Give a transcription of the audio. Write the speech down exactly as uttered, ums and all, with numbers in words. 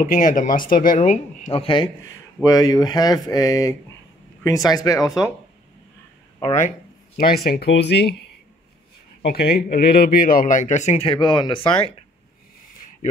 Looking at the master bedroom, okay, where you have a queen size bed also. All right, nice and cozy. Okay, a little bit of like dressing table on the side. You